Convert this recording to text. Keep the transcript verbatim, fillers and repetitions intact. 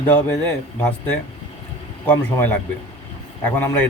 হবে যে ভাজতে কম সময় লাগবে। এখন আমরা।